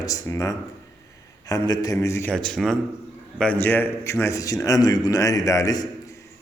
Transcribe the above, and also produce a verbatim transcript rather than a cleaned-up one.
Açısından hem de temizlik açısından bence kümes için en uygunu, en ideali.